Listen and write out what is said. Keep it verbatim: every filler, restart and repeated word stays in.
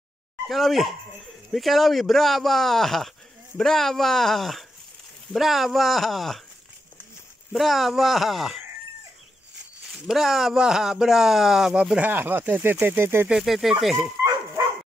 Michela B, Michela B, brava, brava, brava, brava, brava, brava, brava, te te te te te te te te te.